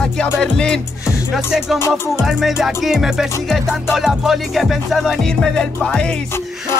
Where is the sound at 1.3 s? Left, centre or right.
Centre.